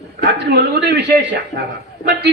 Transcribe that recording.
ರಾತ್ರಿ ಮಲಗುವುದೇ ವಿಶೇಷ. ಮತ್ತೆ.